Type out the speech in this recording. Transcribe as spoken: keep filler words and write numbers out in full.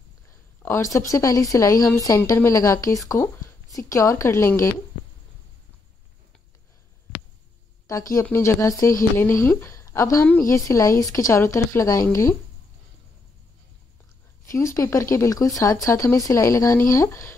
और सबसे पहली सिलाई हम सेंटर में लगा के इसको सिक्योर कर लेंगे ताकि अपनी जगह से हिले नहीं। अब हम ये सिलाई इसके चारों तरफ लगाएंगे। फ्यूज़ पेपर के बिल्कुल साथ साथ हमें सिलाई लगानी है।